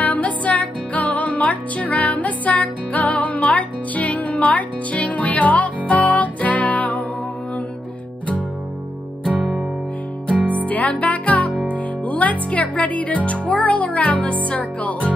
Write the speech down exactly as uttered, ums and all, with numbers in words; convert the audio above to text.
The circle, march around the circle, marching, marching, we all fall down. Stand back up. Let's get ready to twirl around the circle.